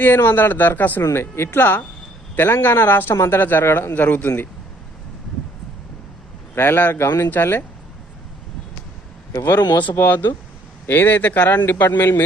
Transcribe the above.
1500 దరఖాస్తులు ఉన్నాయి. ఇట్లా తెలంగాణ రాష్ట్రం అంతటా జరగడం జరుగుతుంది. ప్రజలారా గమనించాలి, ఎవ్వరూ మోసపోవద్దు. ఏదైతే కరెంట్ డిపార్ట్మెంట్.